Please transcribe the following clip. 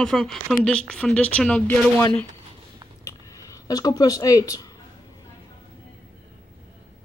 From this channel, the other one. Let's go press 8.